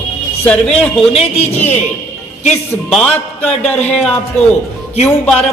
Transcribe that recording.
सर्वे होने दीजिए। किस बात का डर है आपको? क्यों बार?